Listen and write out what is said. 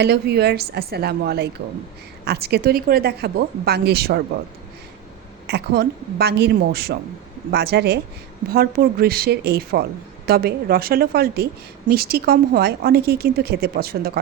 Hello viewers, আসসালামু আলাইকুম। আজকে তৈরি করে দেখাবো বাঙ্গির শরবত। এখন বাঙ্গির মৌসুম, বাজারে ভরপুর গ্রীষ্মের এই ফল। তবে রসালো ফলটি মিষ্টি কম হওয়ায় অনেকেই কিন্তু খেতে পছন্দ করে।